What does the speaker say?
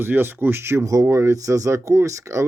У зв'язку з чим говориться за Курськ, але.